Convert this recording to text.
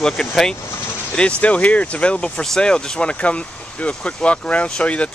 Looking paint. It is still here. It's available for sale. Just want to come do a quick walk around, show you that.